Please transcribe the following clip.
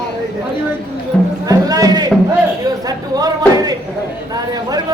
நல்லா இரு, சற்று ஓரமா இரு. நான் என் மருமக.